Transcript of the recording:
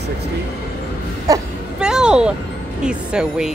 60. Bill! He's so weak.